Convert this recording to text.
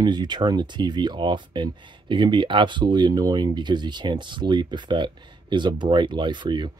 As you turn the TV off, and it can be absolutely annoying because you can't sleep if that is a bright light for you.